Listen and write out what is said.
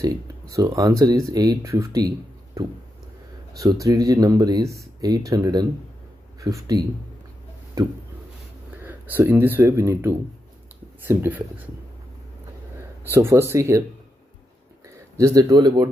8. So answer is 852. So 3-digit number is 852. So in this way we need to simplify this. So first see here, just they told about